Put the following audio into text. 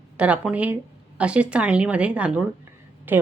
तर आपण हे असेच चाळणीमध्ये तांदूळ.